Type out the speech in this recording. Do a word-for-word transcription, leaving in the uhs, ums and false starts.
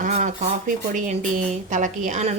Coffee పొడి ఏంటి తలకి అని.